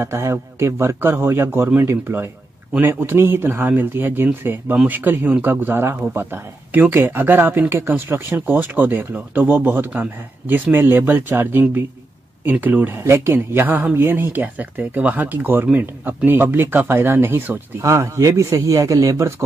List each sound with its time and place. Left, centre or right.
0.0 s speech: right
17.8 s a man's voice: right